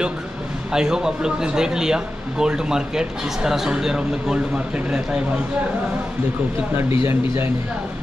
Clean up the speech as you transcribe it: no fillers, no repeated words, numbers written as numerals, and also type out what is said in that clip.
लोग I hope आप लोग ने देख लिया गोल्ड मार्केट। इस तरह सऊदी अरब में गोल्ड मार्केट रहता है भाई। देखो कितना डिजाइन डिजाइन है।